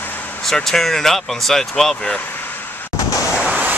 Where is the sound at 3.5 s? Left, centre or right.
Right.